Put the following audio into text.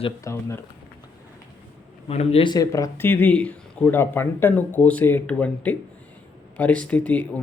చెప్తా ఉన్నారు. మనం చేసే ప్రతిదీ కూడా పంటను కోసేటువంటి పరిస్థితి.